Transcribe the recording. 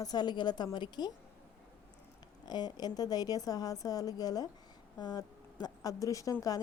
సాహసాలు గల తమరికి, ఎంత ధైర్య సాహసాలు గల అదృష్టం కానీ.